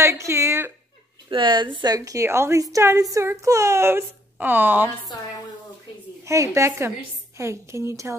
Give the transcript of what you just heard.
That cute? That's so cute. All these dinosaur clothes. Aw. Yeah, sorry, I went a little crazy. Hey, Beckham. Hey, can you tell